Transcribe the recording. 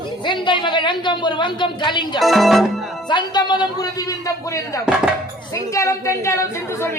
சிந்தை மகள் அங்கம் ஒரு வங்கம் கலிங்கம் சந்தமதம் குருதி விந்தம் குரிந்தம் சிங்களம் தெங்கலம் சிந்து சொல்லி.